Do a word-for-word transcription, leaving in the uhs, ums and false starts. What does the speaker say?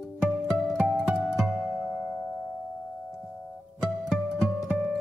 (no speech)